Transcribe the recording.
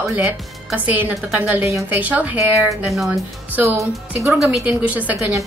Ulit. Kasi natatanggal din yung facial hair, ganon. So, siguro gamitin ko siya sa ganyan.